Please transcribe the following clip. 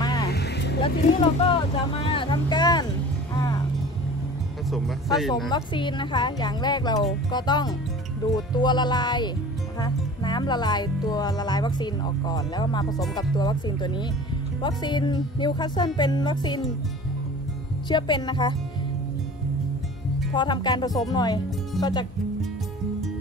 มาแล้วทีนี้เราก็จะมาทำการ ผสมวัคซีน ผสมวัคซีนนะคะ อย่างแรกเราก็ต้องดูดตัวละลายนะคะ น้ำละลายตัวละลายวัคซีนออกก่อน แล้วมาผสมกับตัววัคซีนตัวนี้ วัคซีนนิวคาสเซิลเป็นวัคซีน เชื้อเป็นนะคะ พอทำการผสมหน่อยก็จะ